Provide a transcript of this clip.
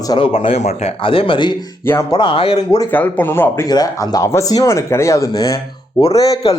செலவு பண்ணவே மாட்டேன். அதே மாதிரி என் படம் 1000 கோடி கலெக்ட் பண்ணணும் அப்படிங்கிற அந்த அவசியம் எனக்கு கிடையாதுன்னு ஒரே கல்.